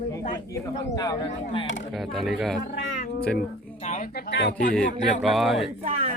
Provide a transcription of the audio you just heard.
ก็ตอนนี้ก็ เส้น เจ้าที่เรียบร้อย